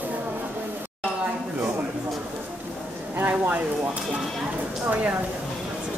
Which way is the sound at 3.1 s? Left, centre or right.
Right.